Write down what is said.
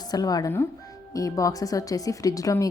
అస్సలు వాడను. ఈ బాక్సెస్ వచ్చేసి ఫ్రిడ్జ్లో.